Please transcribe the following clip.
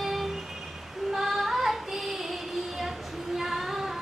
माँ तेरी अखियाँ।